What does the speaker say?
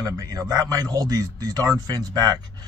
You know, that might hold these darn fins back.